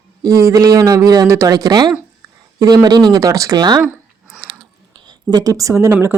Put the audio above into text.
இதுலேயும் நான் வீடை வந்து துடைக்கிறேன். இதே மாதிரி நீங்கள் தொடச்சிக்கலாம். இந்த டிப்ஸ் வந்து நம்மளுக்கு.